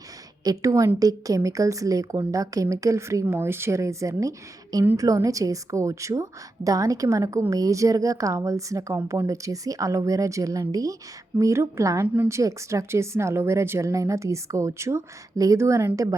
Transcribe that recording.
ఎటువంటి కెమికల్స్ లేకుండా chemical free మాయిశ్చరైజర్ని ఇంట్లోనే చేసుకోవచ్చు. దానికి మనకు మేజర్గా కావాల్సిన కాంపౌండ్ వచ్చేసి aloe vera gel అండి. మీరు ప్లాంట్ నుంచి ఎక్స్ట్రాక్ట్ చేసిన అలోవెరా జెల్నైనా తీసుకోవచ్చు. లేదు అని అంటే.